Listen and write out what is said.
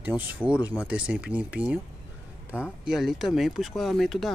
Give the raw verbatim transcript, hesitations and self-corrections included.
Tem uns furos, manter sempre limpinho, tá? E ali também pro escoamento da